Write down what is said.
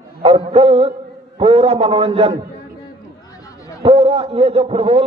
और कल पूरा मनोरंजन, पूरा ये जो फुटबॉल।